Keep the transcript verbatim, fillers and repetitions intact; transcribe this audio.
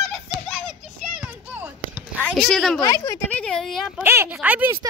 dvadeset devet, još jedan bod. Još jedan bod. Lajkujte video ili ja E, aj bi šta.